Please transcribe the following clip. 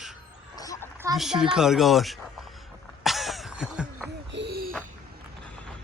Bir sürü karga var.